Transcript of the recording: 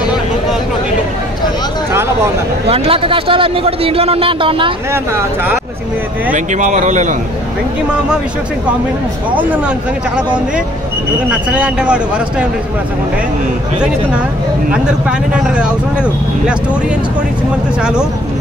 చాలా బాగుంది అన్న. వంటలక్క కష్టాలు అన్నీ కూడా దీంట్లోనే ఉన్నాయంట అన్న. చాలా. సినిమా అయితే వెంకీ మామ రోల్ ఎలా ఉంది? వెంకీ మామ విశ్వక్సేన్ కాంబినేషన్ బాగుందన్న, నిజంగా చాలా బాగుంది. ఎందుకంటే నచ్చలేదు అంటే వాడు వరస్ట్ అయి ఉంటాడు సినిమా నచ్చకుంటే. నిజంగా చెప్తున్నా, అందరూ ప్యాన్ అంటారు కదా, అవసరం లేదు. ఇలా స్టోరీ ఎంచుకొని సినిమా చాలు.